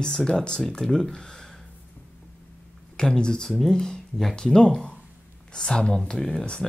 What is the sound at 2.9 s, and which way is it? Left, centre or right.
Speech, centre.